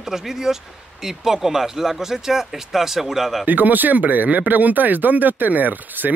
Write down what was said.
Otros vídeos y poco más. La cosecha está asegurada. Y como siempre, me preguntáis dónde obtener semillas.